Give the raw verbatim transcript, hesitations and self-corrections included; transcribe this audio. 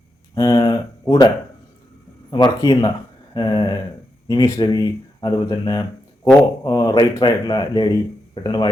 കൂടെ വർക്ക് ചെയ്യുന്ന നിമീഷ് രവി, അതുപോലെ തന്നെ കോ റൈറ്ററായിട്ടുള്ള ലേഡി, പെട്ടെന്ന്.